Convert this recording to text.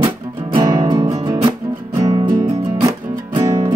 (no speech)